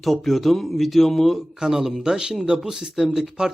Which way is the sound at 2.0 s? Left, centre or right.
Centre.